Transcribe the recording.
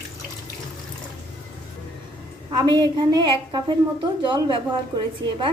আমি এখানে 1 কাপের মতো জল ব্যবহার করেছি। এবার